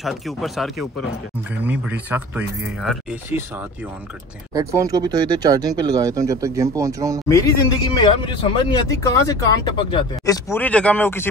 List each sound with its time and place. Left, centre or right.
0.0 s speech: centre
4.6 s speech: centre
7.2 s speech: centre